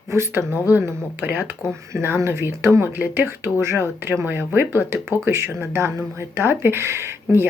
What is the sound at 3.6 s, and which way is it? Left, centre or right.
Speech, right.